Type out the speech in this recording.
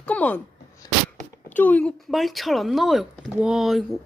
잠깐만. 저 이거 말 잘 안 나와요. 와, 이거.